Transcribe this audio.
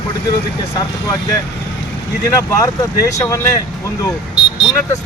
ಪಡೆದಿರೋದಕ್ಕೆ ಸಾರ್ಥಕವಾಗಿದೆ. ಈ ದಿನ ಭಾರತ ದೇಶವನ್ನೇ ಒಂದು ಉನ್ನತ.